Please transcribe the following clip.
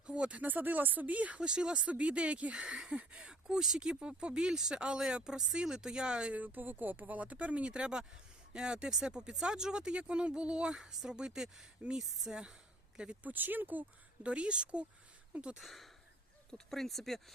От, насадила собі, лишила собі деякі кущики побільше, але просили, то я повикопувала. Тепер мені треба те все попідсаджувати, як воно було, зробити місце для відпочинку, доріжку. Ну, тут, в принципі,